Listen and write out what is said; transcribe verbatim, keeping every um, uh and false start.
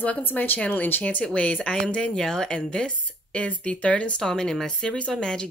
Welcome to my channel, Enchanted Ways. I am Danielle, and this is the third installment in my series on magic.